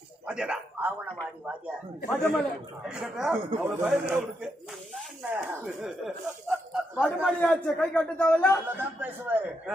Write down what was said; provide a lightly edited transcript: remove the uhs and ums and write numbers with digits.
வாத்தியாரா? ஆவணவாடி வாத்தியார். வடமலை. அவ்வளவு பயம் உனக்கு. வடமலையாச்சு, கை கட்ட தேவையில்ல. தான் பேசுவாரு.